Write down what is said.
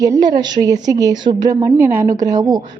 ಎಲ್ಲರ ಶ್ರೇಯಸ್ಸಿಗೆ ಸುಬ್ರಹ್ಮಣ್ಯನ ಅನುಗ್ರಹವು.